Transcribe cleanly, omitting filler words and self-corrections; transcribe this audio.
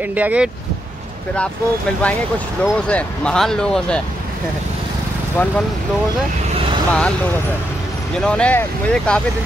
India gate, फिर आपको मिल पाएंगे कुछ लोगों से, महान लोगों से। कौन कौन लोगों से? महान लोगों से, जिन्होंने मुझे काफ़ी दिन।